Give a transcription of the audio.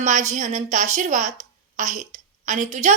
माझे अनंत आशीर्वाद आहेत आणि तुझ्या.